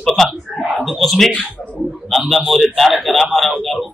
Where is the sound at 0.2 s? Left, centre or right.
Centre.